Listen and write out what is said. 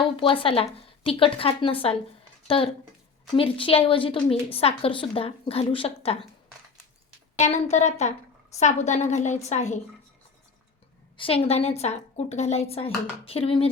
उपवासाला तिखट खात नसाल तर मिरचीऐवजी तुम्ही साखरसुद्धा घालू शकता. त्यानंतर आता साबुदाणा घालायचा आहे, शेंगदाण्याचा कूट घालायचा आहे, हिरवी मिरची.